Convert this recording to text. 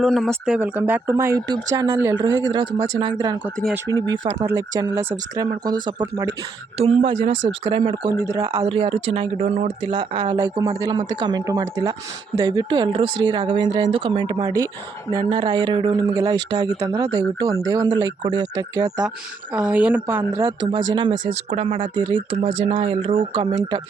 Hello, ನಮಸ್ತೆ, welcome back to my YouTube channel. ಎಲ್ಲರೂ ಹೇಗಿದ್ರೆ? ತುಂಬ ಚೆನ್ನಾಗಿದ್ರೆ ಅನ್ಕೋತೀನಿ. Ashwini B farmer life channel subscribe ಮಾಡ್ಕೊಂಡು ಸಪೋರ್ಟ್ ಮಾಡಿ. ತುಂಬ ಜನ ಸಬ್ಸ್ಕ್ರೈಬ್ ಮಾಡ್ಕೊಂಡಿದ್ರ, ಆದರೆ ಯಾರೂ ಚೆನ್ನಾಗಿ ವಿಡಿಯೋ ನೋಡ್ತಿಲ್ಲ, ಲೈಕು ಮಾಡ್ತಿಲ್ಲ ಮತ್ತು ಕಮೆಂಟು ಮಾಡ್ತಿಲ್ಲ. ದಯವಿಟ್ಟು ಎಲ್ಲರೂ ಶ್ರೀ ರಾಘವೇಂದ್ರ ಎಂದು ಕಮೆಂಟ್ ಮಾಡಿ. ನನ್ನ ರಾಯರ ವಿಡಿಯೋ ನಿಮಗೆಲ್ಲ ಇಷ್ಟ ಆಗಿತ್ತಂದ್ರೆ ದಯವಿಟ್ಟು ಒಂದೇ ಒಂದು ಲೈಕ್ ಕೊಡಿ ಅಂತ ಕೇಳ್ತಾ, ಏನಪ್ಪ ಅಂದ್ರೆ ತುಂಬ ಜನ ಮೆಸೇಜ್ ಕೂಡ ಮಾಡತ್ತೀರಿ, ತುಂಬ ಜನ ಎಲ್ಲರೂ ಕಮೆಂಟ್.